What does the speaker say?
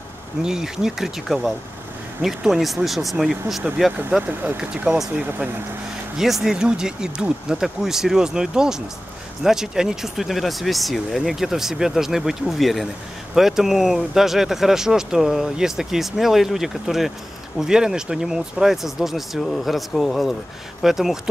Не их не критиковал. Никто не слышал с моих уст, чтобы я когда-то критиковал своих оппонентов. Если люди идут на такую серьезную должность, значит, они чувствуют, наверное, в себе силы, они где-то в себе должны быть уверены. Поэтому даже это хорошо, что есть такие смелые люди, которые уверены, что они могут справиться с должностью городского головы. Поэтому кто